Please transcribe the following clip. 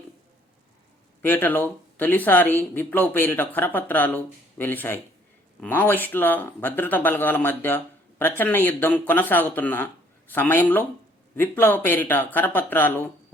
పేటలో తొలిసారి విప్లవ పేరిట కరపత్రాలు వెలిశాయి. మావోయిస్టుల భద్రతా బలగాల మధ్య ప్రచ్ఛన్న యుద్ధం కొనసాగుతున్న సమయంలో విప్లవ పేరిట కరపత్రాలు.